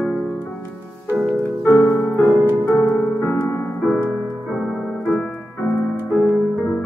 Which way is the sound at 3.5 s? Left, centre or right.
Left.